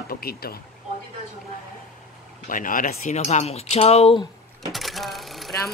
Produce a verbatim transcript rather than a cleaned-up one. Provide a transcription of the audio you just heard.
Poquito. Bueno, ahora sí nos vamos. Chau. Compramos.